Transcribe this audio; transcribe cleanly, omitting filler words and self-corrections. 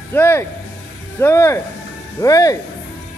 6, 7, 8.